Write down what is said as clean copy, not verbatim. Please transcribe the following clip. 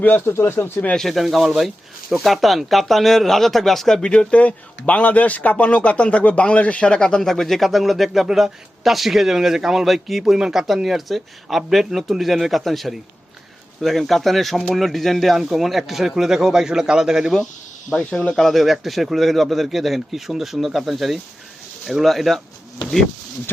ব্যস্ত চলে আসলাম সিমে এসে আমি কামাল ভাই। তো কাতানের রাজা থাকবে আজকের ভিডিওতে। বাংলাদেশ কাঁপানো কাতান থাকবে, বাংলাদেশের সেরা কাতান থাকবে। যে কাতানগুলো দেখলে আপনারা টাচ শিখে যাবেন যে কামাল ভাই কী পরিমাণ কাতান নিয়ে আসছে, আপডেট নতুন ডিজাইনের কাতান শাড়ি। তো দেখেন কাতানের সম্পূর্ণ ডিজাইন দিয়ে আনকমন। একটা শাড়ি খুলে দেখাবো, বাকি শাড়িগুলো কালার দেখা দিব, বাকি শাড়িগুলো কালার দেখাবো। একটা শাড়ি খুলে দেখা দিব আপনাদেরকে। দেখেন কি সুন্দর সুন্দর কাতান শাড়ি এগুলো। এটা ডিপ।